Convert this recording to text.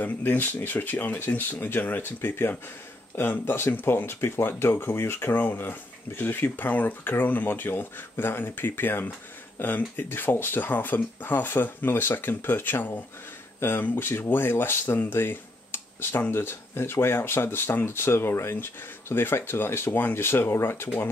The instant you switch it on, it's instantly generating PPM. That's important to people like Doug who use Carona, because if you power up a Carona module without any PPM, it defaults to half a millisecond per channel, which is way less than the standard. It's way outside the standard servo range. So the effect of that is to wind your servo right to one.